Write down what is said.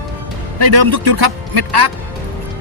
ได้เดิมทุกจุดครับเม็ดอาร์ค